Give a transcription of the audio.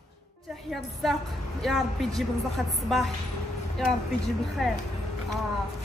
تحية رزاق، يا ربي تجيب رزق هاد الصباح، يا ربي تجيب الخير.